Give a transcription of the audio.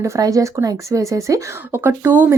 fry చేసుకున్న eggs వేసేసి ఒక 2